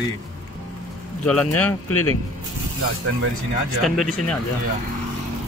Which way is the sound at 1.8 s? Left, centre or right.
Left.